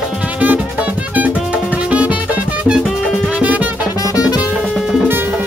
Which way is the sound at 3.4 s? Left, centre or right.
Right.